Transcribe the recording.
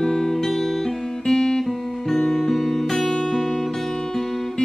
(no speech)